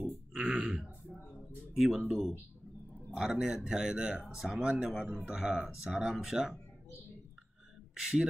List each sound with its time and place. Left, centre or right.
0.0 s burping: centre
1.8 s speech: centre
8.0 s speech: centre